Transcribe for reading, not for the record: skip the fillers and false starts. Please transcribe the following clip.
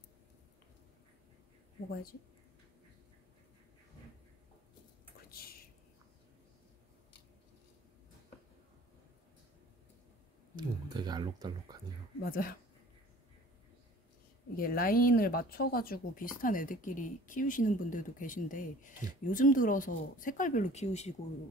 먹어야지. 그렇지. 오, 되게 알록달록하네요. 맞아요. 이게 라인을 맞춰가지고 비슷한 애들끼리 키우시는 분들도 계신데 네. 요즘 들어서 색깔별로 키우시고.